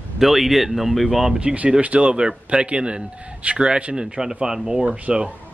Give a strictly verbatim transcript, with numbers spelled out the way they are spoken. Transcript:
They'll eat it and they'll move on. But you can see they're still over there pecking and scratching and trying to find more. So.